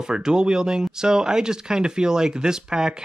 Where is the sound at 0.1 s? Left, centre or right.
Right.